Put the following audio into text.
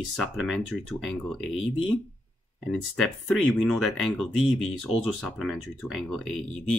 Is supplementary to angle AED. And in step 3, we know that angle DEB is also supplementary to angle AED.